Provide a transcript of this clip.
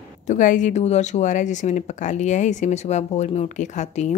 तो गाइस ये दूध और छुआरा है जिसे मैंने पका लिया है, इसे मैं सुबह भोर में उठ के खाती हूँ।